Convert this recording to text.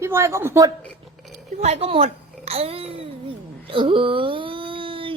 พี่พลอยก็หมด พี่พลอยก็หมด เออ เออ